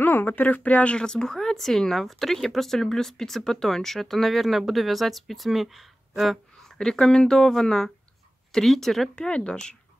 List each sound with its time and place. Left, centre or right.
0.0 s speech: left
0.9 s speech: centre
6.8 s speech: centre
9.2 s speech: left